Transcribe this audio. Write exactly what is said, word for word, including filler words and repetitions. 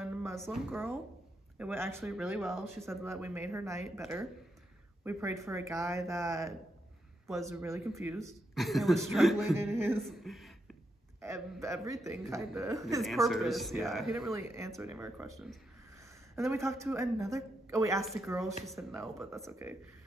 Muslim girl. It went actually really well. She said that we made her night better. We prayed for a guy that was really confused and was struggling in his everything, kind of. His purpose. Yeah. Yeah. He didn't really answer any of our questions. And then we talked to another, oh, we asked a girl. She said no, but that's okay.